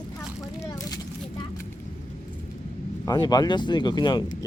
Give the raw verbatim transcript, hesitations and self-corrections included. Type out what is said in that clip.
다 버리라고 두 개 다. 아니, 말렸으니까 그냥.